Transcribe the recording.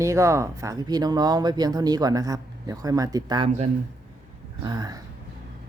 นี้ก็ฝากพี่ๆน้องๆไว้เพียงเท่านี้ก่อนนะครับ เดี๋ยวค่อยมาติดตามกัน